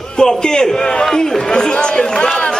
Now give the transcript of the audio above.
Qualquer um dos outros candidatos.